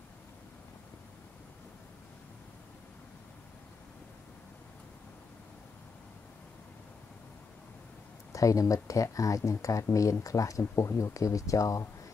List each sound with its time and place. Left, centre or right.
8.3 s speech: left
10.6 s speech: left